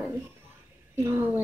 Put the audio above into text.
No.